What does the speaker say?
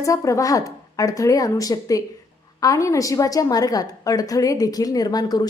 प्रवाहात अडथळे आणू शकते आणि नशिबाच्या मार्गात अडथळे देखील निर्माण करू.